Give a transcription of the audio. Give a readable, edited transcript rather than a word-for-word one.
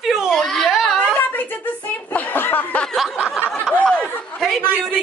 Fuel, yeah. Oh my God, they did the same thing. Hey, beauty.